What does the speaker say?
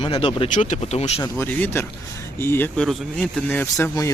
Мене добре чути, тому що на дворі вітер, і, як ви розумієте, не все в мої.